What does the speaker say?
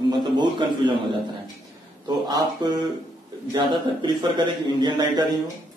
मतलब बहुत कंफ्यूजन हो जाता है। तो आप ज्यादातर प्रीफर करें कि इंडियन राइटर ही हो।